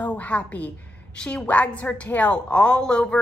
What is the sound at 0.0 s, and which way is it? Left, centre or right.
A woman's voice, centre.